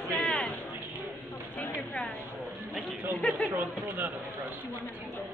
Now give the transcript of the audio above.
Dad, take your prize. Thank you. Throw that up prize.